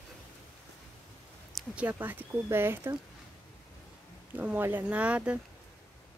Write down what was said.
Aqui a parte coberta, não molha nada.